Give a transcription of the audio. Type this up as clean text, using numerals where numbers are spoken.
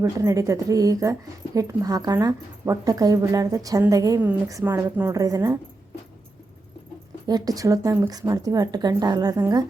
ಬಿಟ್ರೆ ನಡೀತೈತೆ ರೀ. ಈಗ ಹಿಟ್ಟು ಹಾಕೋಣ. ಒಟ್ಟು ಕೈ ಬಿಡ್ಲಾರ್ದೆ ಚೆಂದಾಗಿ ಮಿಕ್ಸ್ ಮಾಡ್ಬೇಕು ನೋಡ್ರಿ ಇದನ್ನು. ಎಷ್ಟು ಚಲೋತ್ನಾಗ ಮಿಕ್ಸ್ ಮಾಡ್ತೀವಿ ಅಷ್ಟು ಗಂಟು ಆಗ್ಲಾರ್ದಂಗೆ.